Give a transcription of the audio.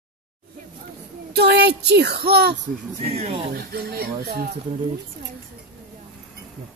To je ticho! Ale jestli nechcete nedojít.